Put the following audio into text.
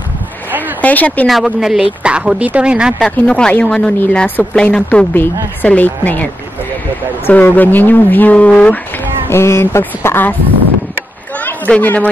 Kaya siya tinawag na Lake Tahoe. Dito rin ata kinukuha yung ano nila, supply ng tubig sa lake na yan. So, ganyan yung view. And pag sa taas, ganyan naman.